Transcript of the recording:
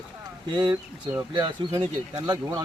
ते आपल्या शिवसेनेचे त्यांना घेऊन.